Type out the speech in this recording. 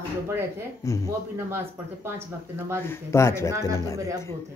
जो बड़े थे वो भी नमाज पढ़ते, 5 वक्त नमाजी थे। 5 वक्त नमाजी मेरे अब्बू थे।